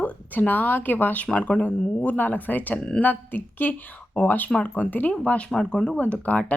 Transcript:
ಚೆನ್ನಾಗಿ ವಾಶ್ ಮಾಡ್ಕೊಂಡು ಒಂದು 3-4 ಸರಿ ಚೆನ್ನಾಗಿ ತಿಕ್ಕಿ ವಾಶ್ ಮಾಡ್ಕೊತೀನಿ. ವಾಶ್ ಮಾಡಿಕೊಂಡು ಒಂದು ಕಾಟನ್.